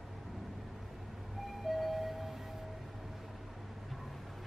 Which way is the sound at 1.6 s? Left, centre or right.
Centre.